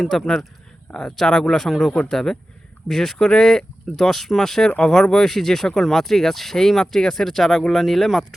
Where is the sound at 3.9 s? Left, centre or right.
Centre.